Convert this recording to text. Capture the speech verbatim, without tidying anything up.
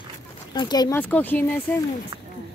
Aquí hay más cojines, ¿eh?